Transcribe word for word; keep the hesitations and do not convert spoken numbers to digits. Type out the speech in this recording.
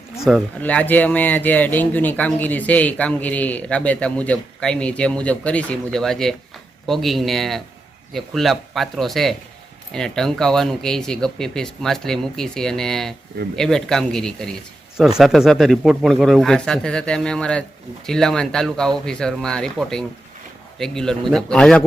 Sir. એટલે આજે અમે જે ડેન્ગ્યુની કામગીરી છે એ કામગીરી રાબેતા મુજબ કાયમી જે મુજબ કરી છે એ મુજબ આજે ફોગિંગને જે ખુલ્લા પાત્રો છે એને ઢંકાવવાનું કહે છે, ગપ્પી ફિશ માછલી મૂકી છે અને એબેટ કામગીરી કરી છે. સર, સાથે સાથે રિપોર્ટ પણ કરો એવું કંઈક છે? આ સાથે સાથે અમે અમારા જિલ્લામાં અને તાલુકા ઓફિસરમાં રિપોર્ટિંગ રેગ્યુલર મુજબ કરીએ. અહીંયા.